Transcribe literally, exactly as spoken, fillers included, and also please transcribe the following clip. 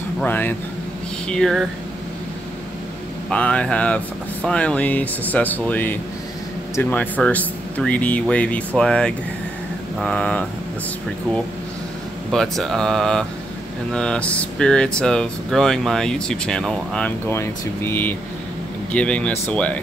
Ryan here. I have finally successfully did my first three D wavy flag. Uh, this is pretty cool. But uh, in the spirit of growing my YouTube channel, I'm going to be giving this away.